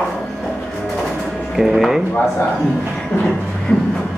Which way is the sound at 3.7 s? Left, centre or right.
Left.